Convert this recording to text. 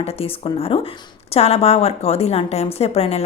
తీసుకున్నారు. చాలా బాగా వర్క్ అవుతుంది. ఇలాంటి టైమ్స్లో ఎప్పుడైనా.